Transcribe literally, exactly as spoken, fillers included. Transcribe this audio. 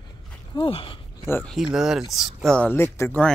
Ooh, look, he loved to uh, lick the ground.